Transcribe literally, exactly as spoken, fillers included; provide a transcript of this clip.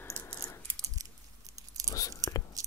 Huzurlu.